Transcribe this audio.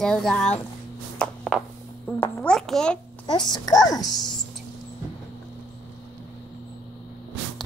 Loud. Wicked disgust.